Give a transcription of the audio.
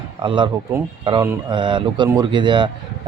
আল্লাহর হুকুম, কারণ লোকাল মুরগি দেওয়া।